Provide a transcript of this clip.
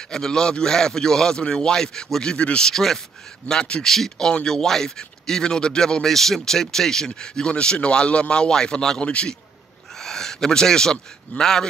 And the love you have for your husband and wife will give you the strength not to cheat on your wife, even though the devil may send temptation. You're going to say, no, I love my wife. I'm not going to cheat. Let me tell you something. Marriage.